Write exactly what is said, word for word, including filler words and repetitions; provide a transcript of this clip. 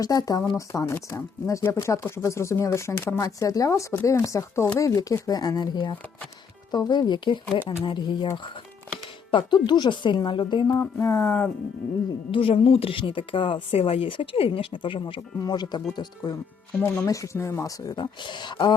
Ждете, а воно станеться. Значить, для початку, щоб ви зрозуміли, що інформація для вас, подивимося, хто ви, в яких ви енергіях. Хто ви, в яких ви енергіях. Так, тут дуже сильна людина, е, дуже внутрішня така сила є, хоча і внешне теж може, можете бути з такою умовно мишечною масою. Да?